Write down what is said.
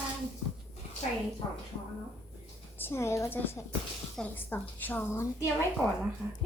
ใส่2ช้อนเนาะ ใช่ก็จะใส่2ช้อน เตรียมไว้ก่อนนะคะ